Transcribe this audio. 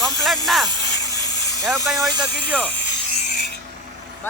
Complete ના? એવું કઈ હોય તો કીજો.